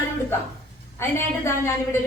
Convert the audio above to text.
എടുക്കാം. അതിനായിട്ട് ഇതാ ഞാനിവിടെ ഒരു